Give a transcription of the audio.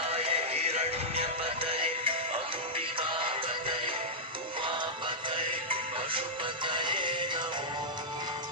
हिरण्यपतये अम्बिकापतये उमापतये पशुपतये नमो।